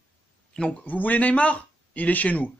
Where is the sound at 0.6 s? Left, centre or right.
Left.